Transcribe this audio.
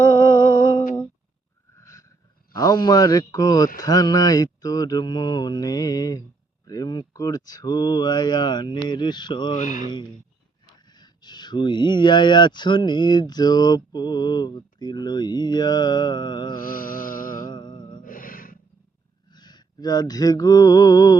আমার কথা নাই তোর মনে, প্রেম করছো আয়ানের সনে, শুইয়া আছো নিজ পতি লইয়া। রাধে গো।